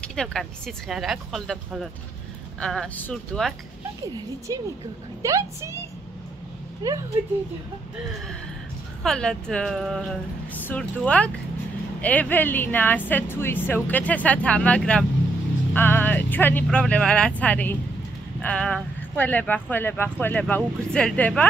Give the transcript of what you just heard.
კიდევ კარგი სიცხე არა აქვს, მხოლოდ და მხოლოდ სურდო აქვს. აგერ არის ჩემი გოგო, დაცი! რა უდიდო. მხოლოდ სურდო აქვს. ეველინა ასე თუ ისე უკეთესადაა, მაგრამ ჩვენი პრობლემა რაც არის, ხველება, ხველება, ხველება უგრძელდება.